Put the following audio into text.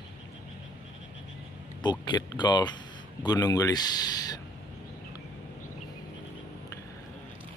Bukit Golf Gunung Geulis.